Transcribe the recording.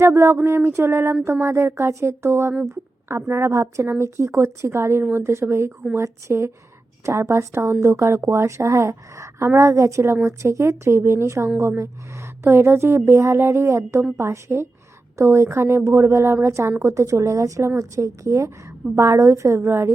একটা ব্লগ নিয়ে আমি চলে এলাম তোমাদের কাছে। তো আপনারা ভাবছেন আমি কি করছি, গাড়ির মধ্যে সবাই ঘুমাচ্ছে, চারপাশটা অন্ধকার কুয়াশা। হ্যাঁ, আমরা গেছিলাম হচ্ছে কি ত্রিবেণী সঙ্গমে। তো এটা হচ্ছে বেহালারই একদম পাশে। তো এখানে ভোরবেলা আমরা চান করতে চলে গেছিলাম হচ্ছে গিয়ে 12ই ফেব্রুয়ারি।